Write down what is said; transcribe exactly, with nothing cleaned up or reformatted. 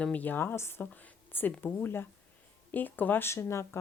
М'ясо, цибуля і квашена.